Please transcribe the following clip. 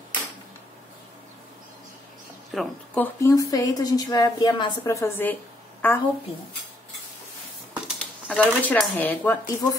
Pronto, corpinho feito, a gente vai abrir a massa pra fazer a roupinha. Agora eu vou tirar a régua e vou